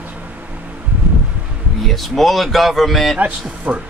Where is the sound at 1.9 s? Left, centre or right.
Centre.